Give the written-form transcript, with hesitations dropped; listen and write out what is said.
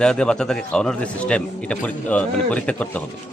দিয়ে বাচ্চাদেরকে খাওয়ানোর যে সিস্টেম, এটা মানে পরিত্যাগ করতে হবে।